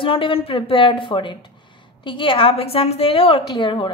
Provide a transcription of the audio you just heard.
Not even prepared for it, ठीक है। आप एग्जाम्स दे रहे हो और क्लियर हो रहा।